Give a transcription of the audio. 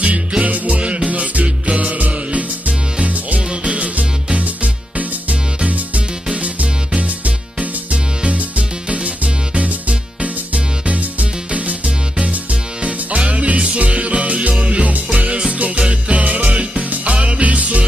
Y qué buenas, qué caray. A mi suegra yo le ofrezco, que caray. A mi suegra.